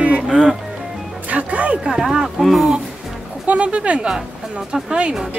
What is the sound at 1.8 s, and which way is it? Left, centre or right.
Speech, centre.